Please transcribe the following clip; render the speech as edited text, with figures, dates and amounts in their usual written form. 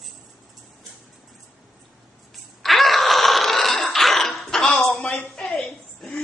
Ah! Oh, my face!